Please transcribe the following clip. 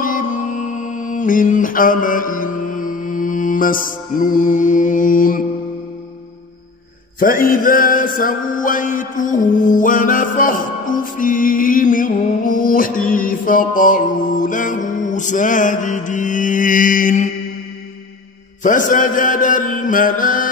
من حمأ مسنون. فإذا سويته ونفخت فيه من روحي فقعوا له ساجدين. فسجد الملائكة.